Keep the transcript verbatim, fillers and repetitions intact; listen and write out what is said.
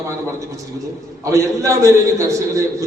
വർദ്ധിപ്പിച്ചിരിക്കുന്നു. അവ എല്ലാ നിലയിലും കർഷകരെ.